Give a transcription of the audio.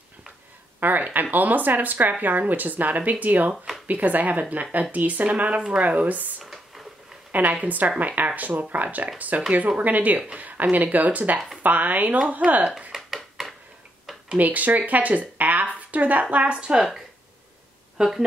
All right, I'm almost out of scrap yarn, which is not a big deal because I have a decent amount of rows and I can start my actual project. So here's what we're gonna do. I'm gonna go to that final hook, make sure it catches after that last hook, hook